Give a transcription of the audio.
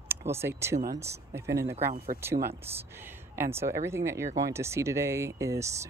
We'll say 2 months. They've been in the ground for 2 months. And so everything that you're going to see today is